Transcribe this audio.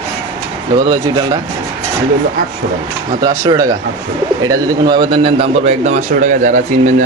এটা কত ভাই চুইটালটা? এটা হলো 800 টাকা। মাত্র 800 টাকা। 800 টাকা। এটা যদি কোনো আবেদন নেন দাম পড়বে একদম 800 টাকা। যারা চিনবেন।